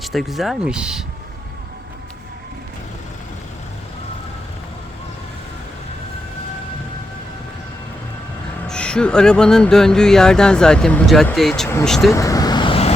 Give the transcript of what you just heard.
İşte güzelmiş. Şu arabanın döndüğü yerden zaten bu caddeye çıkmıştık.